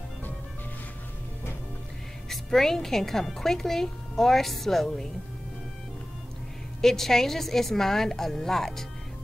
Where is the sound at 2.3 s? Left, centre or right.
Centre.